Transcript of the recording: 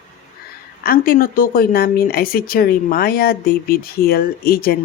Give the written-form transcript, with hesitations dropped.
Ang tinutukoy namin ay si Jeremiah David Hill Egan.